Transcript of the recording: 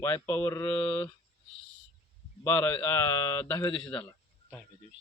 वायपावर 10व्या दिवशी झाला. 10व्या दिवशी.